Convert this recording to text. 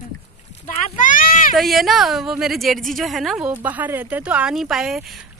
बाबा। तो ये ना वो मेरे जेठ जी जो है ना वो बाहर रहते हैं तो आ नहीं पाए।